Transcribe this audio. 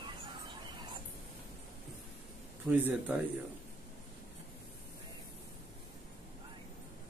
Pois é, tá aí, ó.